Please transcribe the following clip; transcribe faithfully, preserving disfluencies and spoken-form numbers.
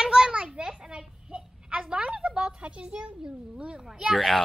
I'm going like this, and I hit. As long as the ball touches you, you lose life. Yeah, You're out.